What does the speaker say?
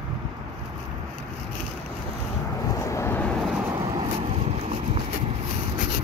(no speech)